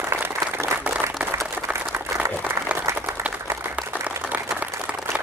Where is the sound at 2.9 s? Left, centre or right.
Right.